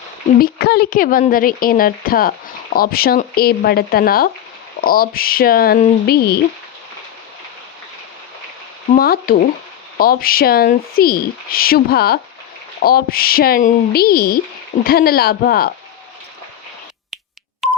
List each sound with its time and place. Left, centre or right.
0.3 s speech: left
8.9 s speech: left
17.6 s telephone dialing: centre